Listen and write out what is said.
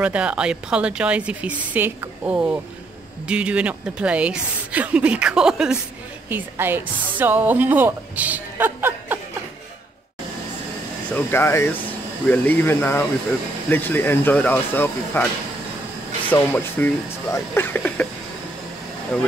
Brother, I apologise if he's sick or doo-dooing up the place because he's ate so much. So guys, we are leaving now. We've literally enjoyed ourselves. We've had so much food, like, and